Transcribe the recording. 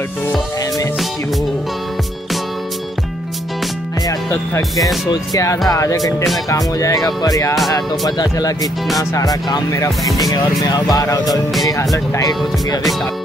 To MSQ। यार तो थक गए, सोच के आया था आधे घंटे में काम हो जाएगा, पर यार तो पता चला कि इतना सारा काम मेरा पेंडिंग है और मैं अब आ रहा हूँ तो मेरी हालत टाइट हो चुकी है अभी।